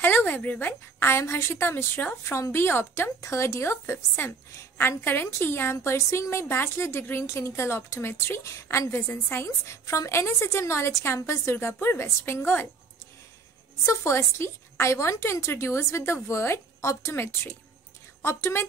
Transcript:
Hello everyone, I am Harshita Mishra from B.Optom 3rd year 5th sem, and currently I am pursuing my bachelor degree in clinical optometry and vision science from NSHM Knowledge Campus, Durgapur, West Bengal. So firstly, I want to introduce with the word optometry. Optometry